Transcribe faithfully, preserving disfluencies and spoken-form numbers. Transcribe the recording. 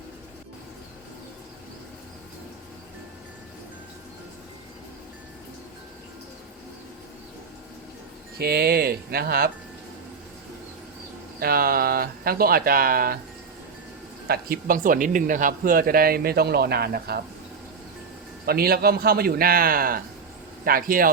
โอเคนะครับ อ่าช่างโต้งอาจจะ ตัดคลิปบางส่วนนิดนึงนะครับ เพื่อจะได้ไม่ต้องรอนานนะครับ ตอนนี้เราก็เข้ามาอยู่หน้า จากที่เรา